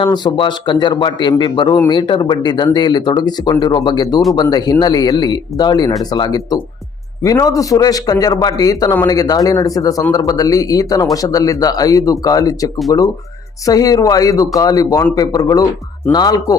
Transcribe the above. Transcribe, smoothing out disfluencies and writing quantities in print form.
Subhash ಕಂಜರ್ಭಾಟ್ ಎಂಬಿಬ್ಬರು metre ಬಡ್ಡಿ ದಂಧೆಯಲ್ಲಿ ತೊಡಗಿಸಿಕೊಂಡಿರುವ ಬಗ್ಗೆ ದೂರು ಬಂದ ಹಿನ್ನೆಲೆಯಲ್ಲಿ ದಾಳಿ ನಡೆಸಲಾಗಿತ್ತು. ವಿನೋದ್ ಸುರೇಶ್ ಕಂಜರ್ಭಾಟ್ ಈತನ ಮನೆಗೆ ದಾಳಿ ನಡೆಸಿದ ಸಂದರ್ಭದಲ್ಲಿ ಈತನ ವಶದಲ್ಲಿದ್ದ 5 ಖಾಲಿ ಚೆಕ್ಕುಗಳು, ಸಹಿ ಇರುವ 5 ಖಾಲಿ ಬಾಂಡ್ ಪೇಪರ್ಗಳು, 4.